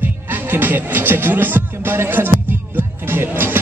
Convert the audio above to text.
Ain't acting hip. Check you the second butter cause we be black and hip.